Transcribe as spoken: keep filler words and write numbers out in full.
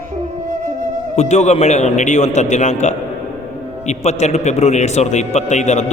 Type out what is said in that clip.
ಉದ್ಯೋಗ ಮೇಳ ನಡೆಯುವಂಥ ದಿನಾಂಕ ಇಪ್ಪತ್ತೆರಡು ಫೆಬ್ರವರಿ ಎರಡು ಸಾವಿರದ ಇಪ್ಪತ್ತೈದರಂದು.